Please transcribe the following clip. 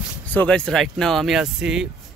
So guys, right now আমি আছি।